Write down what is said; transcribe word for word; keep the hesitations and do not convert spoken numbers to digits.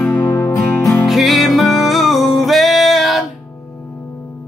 Keep moving.